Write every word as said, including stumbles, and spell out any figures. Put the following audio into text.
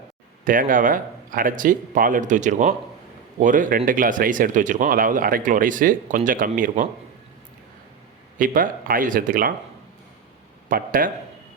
தேங்காவை அரைச்சி பால் எடுத்து வச்சுருக்கோம். ஒரு ரெண்டு கிளாஸ் ரைஸ் எடுத்து வச்சுருக்கோம். அதாவது அரை கிலோ ரைஸு கொஞ்சம் கம்மி இருக்கும். இப்போ ஆயில் சேர்த்துக்கலாம். பட்டை.